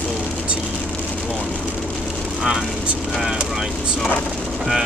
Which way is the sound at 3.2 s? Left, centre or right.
Centre.